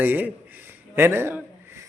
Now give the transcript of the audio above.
है ना?